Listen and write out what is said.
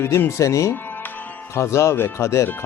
Sevdim seni, kaza ve kader.